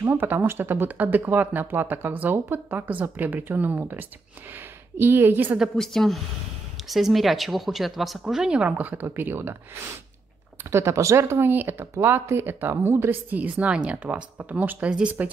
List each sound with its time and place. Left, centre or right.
0.0 s speech: right
5.8 s speech: centre; by 9.6 s right
10.7 s speech: right; by 15.2 s centre